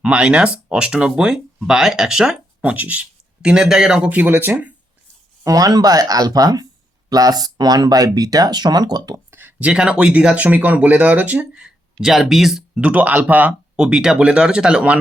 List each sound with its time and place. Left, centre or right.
0.0 s speech: centre
5.4 s speech: right
9.3 s speech: right; by 12.8 s centre
12.8 s speech: centre